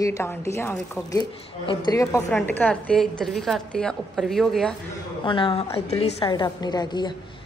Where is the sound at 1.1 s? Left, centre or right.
Centre.